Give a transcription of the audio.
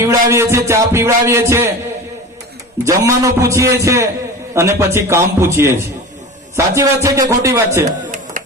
પીવડાવીએ છીએ, ચા પીવડાવીએ છીએ, જમવાનું પૂછીએ છીએ અને પછી કામ પૂછીએ છીએ. સાચી વાત છે કે ખોટી વાત છે?